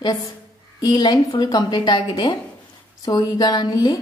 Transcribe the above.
S, ಈ line full complete ಆಗಿದೆ. So ಈಗ ನಾನಿಲ್ಲಿ